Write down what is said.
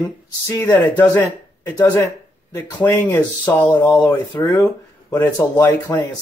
See that it doesn't, the cling is solid all the way through, but it's a light cling. It's